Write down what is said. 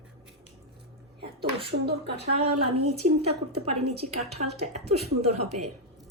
এত সুন্দর কাঁঠাল, আমি চিন্তা করতে পারিনি যে কাঁঠালটা এত সুন্দর হবে।